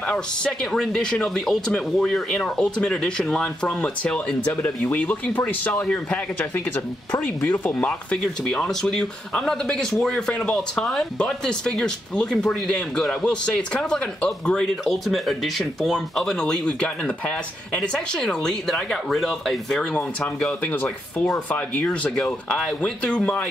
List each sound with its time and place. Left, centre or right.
0.1 s speech: centre; by 7.9 s left
8.1 s speech: centre